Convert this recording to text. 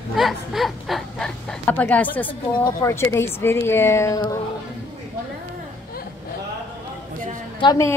Papagastos po for today's video. Kami.